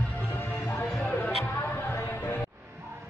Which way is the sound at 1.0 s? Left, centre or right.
Left.